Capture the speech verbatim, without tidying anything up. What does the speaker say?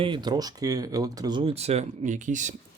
Трошки електризуються якісь.